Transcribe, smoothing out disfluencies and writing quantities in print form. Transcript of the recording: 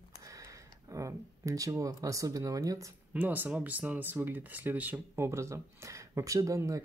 Ничего особенного нет. Ну а сама блесна у нас выглядит следующим образом. Вообще данная